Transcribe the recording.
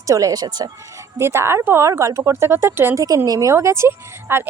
চলে এসেছে। দিয়ে তারপর গল্প করতে করতে ট্রেন থেকে নেমেও গেছি। আর।